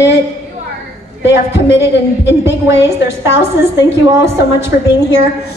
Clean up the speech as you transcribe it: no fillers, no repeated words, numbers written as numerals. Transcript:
They have committed in big ways. Their spouses, thank you all so much for being here.